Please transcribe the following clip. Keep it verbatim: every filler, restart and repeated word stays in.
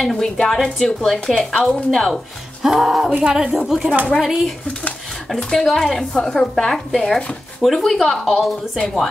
And we got a duplicate. Oh no. Ah, we got a duplicate already. I'm just gonna go ahead and put her back there. What if we got all of the same one?